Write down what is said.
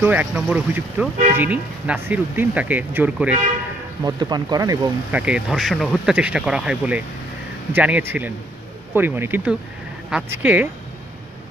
এক নম্বর অভিযুক্ত যিনি নাসির উদ্দিন, তাকে জোর করে মদ্যপান করান এবং তাকে ধর্ষণ ও হত্যা চেষ্টা করা হয় বলে জানিয়েছিলেন পরীমনি। কিন্তু আজকে